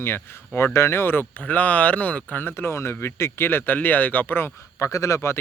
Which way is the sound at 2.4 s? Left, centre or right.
Left.